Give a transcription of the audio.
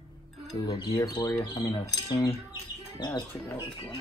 A little gear for you. I mean a chain. Yeah, let's check out what's going on.